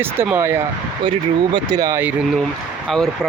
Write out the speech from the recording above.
വ്യത്യസ്തമായ ഒരു രൂപത്തിലായിരുന്നു അവർ.